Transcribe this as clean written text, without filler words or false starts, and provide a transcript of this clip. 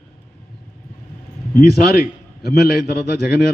ఈసారి ఎమ్మెల్యే అయిన తర్వాత జగన్ గారు.